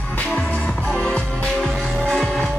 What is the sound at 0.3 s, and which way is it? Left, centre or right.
Music, centre.